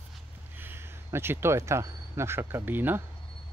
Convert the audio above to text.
Znači, to je ta naša kabina.